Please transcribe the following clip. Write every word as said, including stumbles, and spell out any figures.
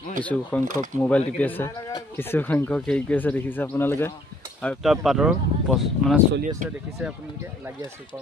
কিছু সংখ্যক মোবাইল টিপি আছে, কিছু সংখ্যক হেৰি কৰি আছে, দেখিছে আপোনালোকে। আৰু তাৰ পাতৰ মানে চলি আছে, দেখিছে আপোনালোকে, লাগি আছে।